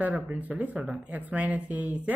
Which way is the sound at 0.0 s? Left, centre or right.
Centre.